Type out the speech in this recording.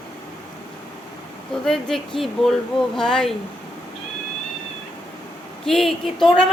তোদের যে কি বলবো ভাই, কি কি তোর।